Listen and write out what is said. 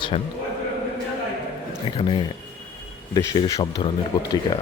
এখানে দেশের সব ধরনের পত্রিকা।